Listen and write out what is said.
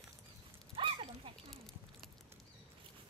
Á, cái đụng sạc.